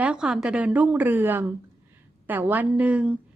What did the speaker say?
และความเจริญรุ่งเรือง แต่วันหนึ่ง